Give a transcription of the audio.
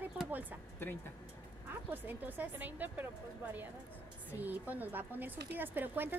Por bolsa. 30. Ah, pues entonces. 30, pero pues variadas. Sí, pues nos va a poner surtidas, pero cuántas.